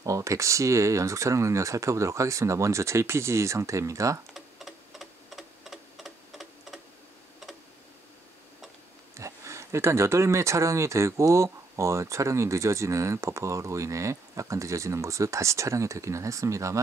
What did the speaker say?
100C의 연속 촬영 능력 살펴보도록 하겠습니다. 먼저 JPG 상태입니다. 네, 일단 8매 촬영이 되고 촬영이 늦어지는 버퍼로 인해 약간 늦어지는 모습, 다시 촬영이 되기는 했습니다만.